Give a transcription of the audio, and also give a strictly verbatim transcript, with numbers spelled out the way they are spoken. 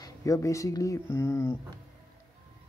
You're basically um,